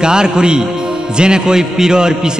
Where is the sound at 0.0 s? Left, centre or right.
Right.